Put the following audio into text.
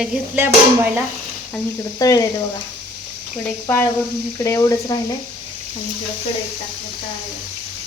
घेतल्या बनवायला आणि इकडं तळले बघा. इकडे एक पाळ भरून इकडे एवढंच राहिलंय आणि इकडं कढईत टाकलं तळायला.